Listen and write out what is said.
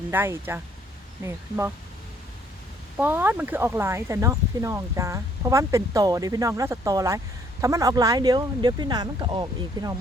ได้จ้ะ นี่เห็นบ่ ป๊อดมันคือออกหลายแต่เนาะพี่น้องจ้าเพราะว่ามันเป็นตอเด้พี่น้องแล้วสตอหลายถ้ามันออกหลายเดี๋ยวปีหน้ามันก็ออกอีกพี่น้อง.